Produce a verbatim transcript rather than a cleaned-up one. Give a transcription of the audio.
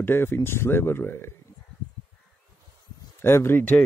Death in slavery. Every day.